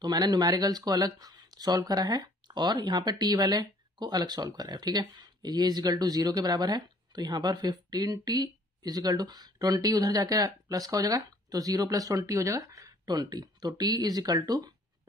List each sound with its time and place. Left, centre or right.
0.0 s speech: right
3.1 s speech: right